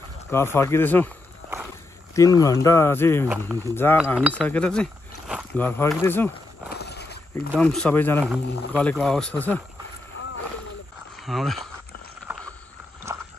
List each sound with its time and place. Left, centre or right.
0.3 s speech: centre
2.1 s speech: centre
6.8 s a sound: left
7.5 s speech: centre
11.1 s speech: centre
12.3 s vehicle: centre
13.1 s a sound: centre